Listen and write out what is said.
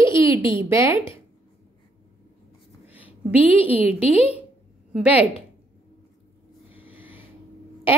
E D bed, B E D bed.